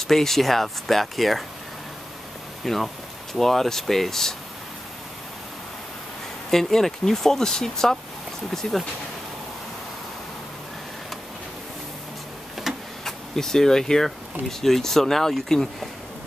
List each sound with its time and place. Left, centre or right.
0.0 s speech: centre
2.6 s speech: centre
6.5 s speech: centre
12.7 s vehicle: centre
13.0 s speech: centre